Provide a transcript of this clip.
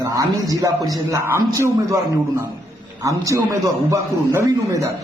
आम्ही जिल्हा परिषदेला आमचे उमेदवार निवडून आणू, आमचे उमेदवार उभा करू, नवीन उमेदवार.